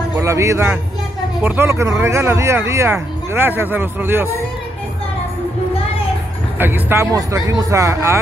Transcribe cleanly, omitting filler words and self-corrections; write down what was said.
Por la vida, por todo lo que nos regala día a día. Gracias a nuestro Dios. Aquí estamos, trajimos a